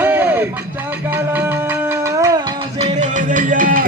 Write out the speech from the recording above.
மச்சாக்கால சேருதையா.